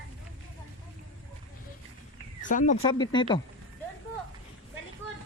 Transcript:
Saan magsabit na ito? Doon po, sa likod.